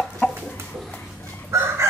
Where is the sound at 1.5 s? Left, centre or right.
Right.